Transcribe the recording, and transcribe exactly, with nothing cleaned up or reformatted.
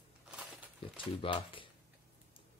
Get two back.